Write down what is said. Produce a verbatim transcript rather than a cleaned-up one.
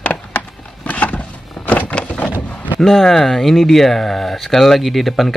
Nah, ini dia. Sekali lagi di depan.